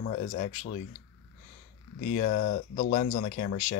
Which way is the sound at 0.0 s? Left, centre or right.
Centre.